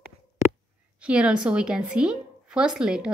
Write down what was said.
Here also we can see first letter.